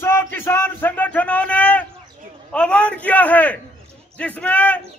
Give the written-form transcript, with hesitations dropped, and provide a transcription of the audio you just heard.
100 किसान संगठनों ने आह्वान किया है, जिसमें।